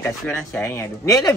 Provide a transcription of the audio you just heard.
Kashiwe na shayen ya do. Ne.